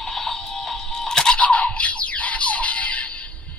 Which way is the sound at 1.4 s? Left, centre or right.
Left.